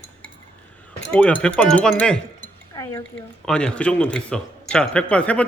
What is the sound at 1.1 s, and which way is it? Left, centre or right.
Speech, centre.